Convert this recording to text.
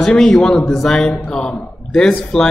Assuming you want to design this fly.